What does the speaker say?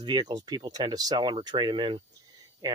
Vehicles, people tend to sell them or trade them in.